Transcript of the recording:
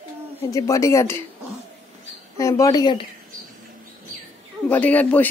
এই যে বডিগার্ড, হ্যাঁ বডিগার্ড, বডিগার্ড বসে।